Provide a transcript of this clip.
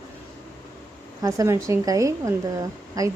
ಹಸಿಮೆಣ್ಸಿನ್ಕಾಯಿ ಒಂದು 5.